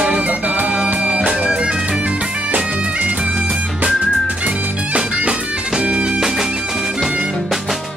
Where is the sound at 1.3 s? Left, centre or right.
Right.